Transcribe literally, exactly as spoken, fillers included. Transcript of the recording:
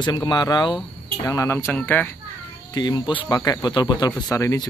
Musim kemarau yang nanam cengkeh diimpus pakai botol-botol besar ini.